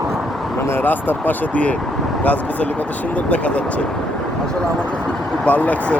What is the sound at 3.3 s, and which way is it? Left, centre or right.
Speech, left.